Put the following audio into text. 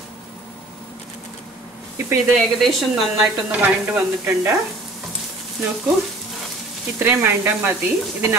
ഇപ്പം ഇത് ഏകദേശം നന്നായിട്ടൊന്ന് വഴണ്ട് വന്നിട്ടുണ്ട്. നോക്കൂ, ഇത്രയും വഴണ്ടാൽ മതി.